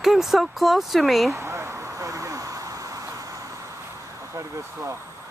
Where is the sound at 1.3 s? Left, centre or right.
Right.